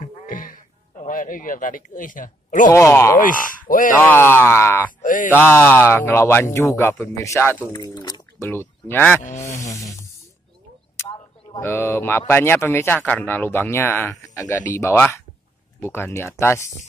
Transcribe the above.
Lumayan euy, tarik euy sia. Loh, Wah. Tah, tah, ngelawan juga pemirsa tuh belutnya. Maafkan ya pemirsa karena lubangnya agak di bawah, bukan di atas.